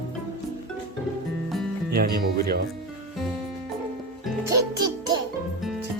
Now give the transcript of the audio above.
이한이 뭐 그려? 찌찌.